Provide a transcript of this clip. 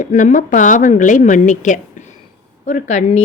நம்ம பாவங்களை மன்னிக்க ஒரு கண்ணீர்.